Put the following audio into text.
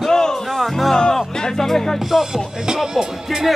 No, no, no. Esta vez el topo, ¿quién es?